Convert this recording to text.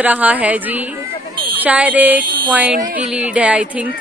रहा है जी, शायद 1 पॉइंट की लीड है I think.